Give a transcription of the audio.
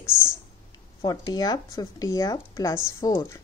40 up, 50 up, plus 4.